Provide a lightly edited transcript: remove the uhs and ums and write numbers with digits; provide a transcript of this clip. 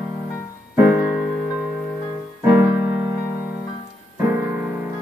(no speech)